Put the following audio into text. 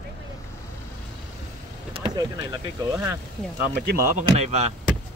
Nói sơ cái này là cái cửa ha. Dạ. Mình chỉ mở bằng cái này và.